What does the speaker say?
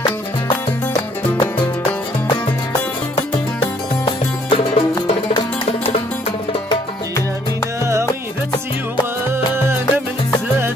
Yamina i d att-yuɣen am nettat